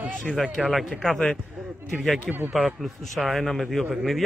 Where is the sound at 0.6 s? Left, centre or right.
Centre.